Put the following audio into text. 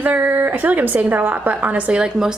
I feel like I'm saying that a lot, but honestly, like most